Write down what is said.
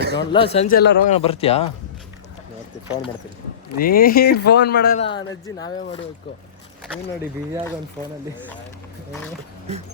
ನೋಡಲ್ಲ, ಸಂಜೆ ಎಲ್ಲ ರೋಗನ ಬರ್ತೀಯಾ? ನೋಡ್ತೀನಿ, ಫೋನ್ ಮಾಡ್ತೀನಿ. ನೀ ಫೋನ್ ಮಾಡಲ್ಲ ನಜ್ಜಿ, ನಾವೇ ಮಾಡಬೇಕು. ನೀವು ನೋಡಿ, ಬ್ಯುಸಿ ಆಗ ಒಂದು ಫೋನಲ್ಲಿ.